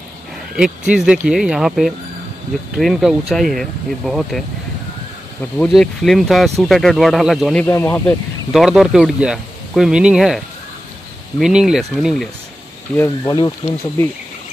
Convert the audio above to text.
एक चीज़ देखिए, यहाँ पे जो ट्रेन का ऊंचाई है ये बहुत है, बट वो जो एक फिल्म था सूट एट वाला जॉनी अब्राहम, वहाँ पे दौड़ दौड़ के उठ गया। कोई मीनिंग है? Meaningless, meaningless. ये बॉलीवुड फिल्म सब भी।